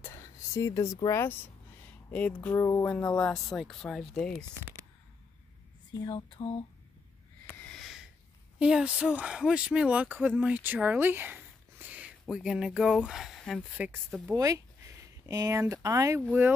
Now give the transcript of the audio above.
See this grass? It grew in the last like 5 days. See how tall? Yeah, so wish me luck with my Charlie. We're gonna go and fix the boy, and I will.